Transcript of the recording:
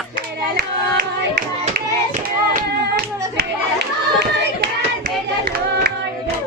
May the Lord God bless you. May the Lord God, may the Lord God.